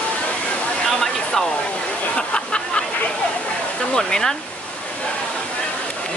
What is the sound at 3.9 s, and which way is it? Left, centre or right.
Speech, centre.